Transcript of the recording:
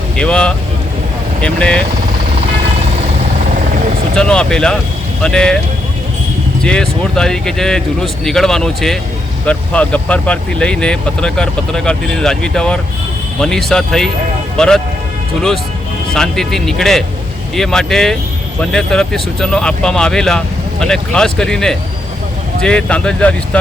એવા એમણે સૂચનો આપેલા. અને જે 16 તારીખે જે જુલુસ નીકળવાનું છે, ગફ્ફાર પાર્કથી લઈને પત્રકારથી લઈને રાજવી ટાવર, મનીષા થઈ પરત જુલુસ શાંતિથી નીકળે એ માટે બંને તરફથી સૂચનો આપવામાં આવેલા. અને ખાસ કરીને જે તાંદલજા વિસ્તાર.